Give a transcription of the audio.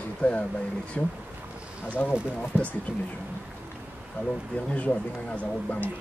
Résultat ya baélection, azalaka kobengaka presque tous les jours. Alors dernier jour abengaki, aza kobanga.